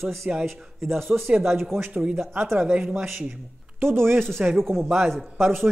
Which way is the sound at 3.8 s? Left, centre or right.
Right.